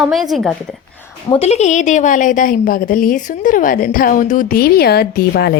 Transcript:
Amazing ಆಗಿದೆ. ಮೊದಲಿಗೆ ಈ ದೇವಾಲಯದ ಹಿಂಭಾಗದಲ್ಲಿ ಸುಂದರವಾದಂತಹ ಒಂದು ದೇವಿಯ ದೇವಾಲಯ.